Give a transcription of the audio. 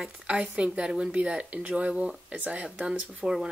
I think that it wouldn't be that enjoyable, as I have done this before when